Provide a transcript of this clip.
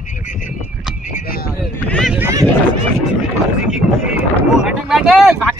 Batting.